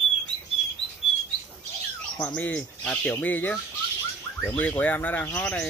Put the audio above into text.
Họa mi, à tiểu mi chứ. Tiểu mi của em nó đang hot đây.